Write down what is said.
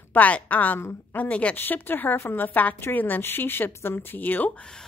But, and they get shipped to her from the factory, and then she ships them to you.